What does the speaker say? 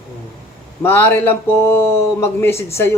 Maaari lang po mag-message sa